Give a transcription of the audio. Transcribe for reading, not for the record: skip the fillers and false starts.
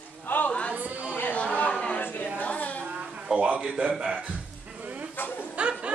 Oh, I'll get them back.